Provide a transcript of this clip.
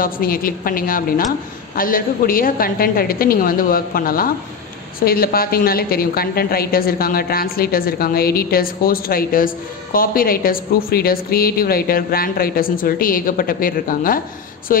Jobs நீங்கள் click பண்ணீங்க அப்படின்னா அதில் இருக்கக்கூடிய கண்டென்ட் எடுத்து நீங்கள் வந்து ஒர்க் பண்ணலாம். ஸோ இதில் பார்த்தீங்கனாலே தெரியும், கண்டென்ட் ரைட்டர்ஸ் இருக்காங்க, டிரான்ஸ்லேட்டர்ஸ் இருக்காங்க, editors, host writers, copy writers, proof readers, creative writer, grant ரைட்டர்ஸ்னு சொல்லிட்டு ஏகப்பட்ட பேர் இருக்காங்க. ஸோ.